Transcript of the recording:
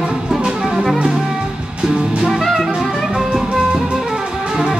(no speech)